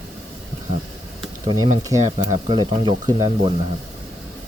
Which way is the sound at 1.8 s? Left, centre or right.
Centre.